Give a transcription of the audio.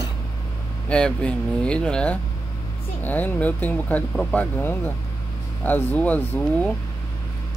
É vermelho, né? Sim. É, e no meu tem um bocado de propaganda. Azul, azul.